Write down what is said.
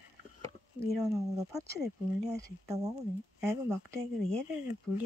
밀어넣어서 파츠를 분리할 수 있다고 하거든요. 얇은 막대기로 얘를 분리.